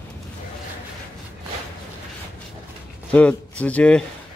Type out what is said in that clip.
这个直接。